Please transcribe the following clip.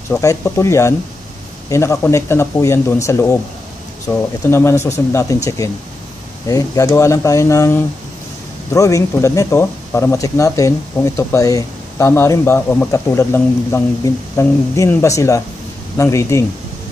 So kahit putol yan, eh nakakonekta na po yan doon sa loob. So ito naman ang susunod natin checkin. Okay, gagawa lang tayo ng drawing tulad nito para ma-check natin kung ito pa eh tama rin ba o magkatulad lang din ba sila ng reading.